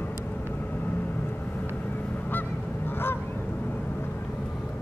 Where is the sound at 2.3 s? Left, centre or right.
Left.